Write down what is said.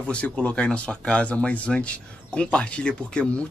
Você colocar aí na sua casa, mas antes, compartilha porque é muito